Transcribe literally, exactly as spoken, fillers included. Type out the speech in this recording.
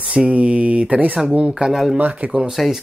Si tenéis algún canal más que conocéis.